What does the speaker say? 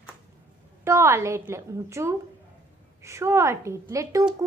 Toll એટલે ઊંચું, short એટલે ટૂંકું.